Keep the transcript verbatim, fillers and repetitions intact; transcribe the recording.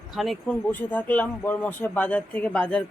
খানিকক্ষণ বসে থাকলাম, বরমশাই বাজার থেকে বাজার।